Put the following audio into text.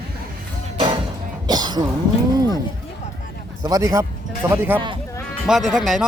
สวัสดีครับ สวัสดีครับ มาจากทางไหนเนาะ